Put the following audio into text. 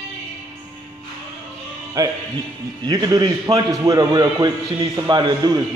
Hey, you can do these punches with her real quick. She needs somebody to do this.